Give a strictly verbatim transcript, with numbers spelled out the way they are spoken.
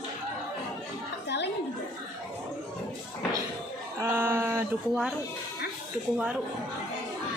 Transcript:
Tegalnya juga. Uh, Dukuhwaru. Hah? Dukuhwaru.